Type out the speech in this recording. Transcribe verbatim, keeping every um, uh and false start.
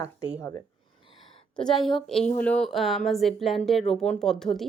রাখতেই হবে। তো যাই হোক, এই হলো আমার জেড প্ল্যান্টের রোপণ পদ্ধতি।